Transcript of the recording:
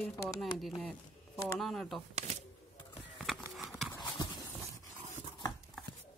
499 ഫോണാണ് കേട്ടോ.